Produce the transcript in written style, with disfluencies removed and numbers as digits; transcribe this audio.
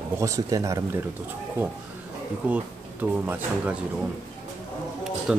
먹었을 때 나름대로도 좋고, 이것도 마찬가지로 어떤